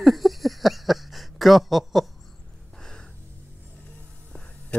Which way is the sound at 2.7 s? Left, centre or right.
Centre.